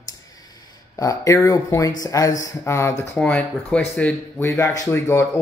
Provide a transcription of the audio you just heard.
Aerial points as the client requested. We've actually got